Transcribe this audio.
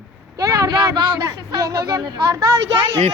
Gel Arda abi. Yenelim. Arda abi gel. İyi.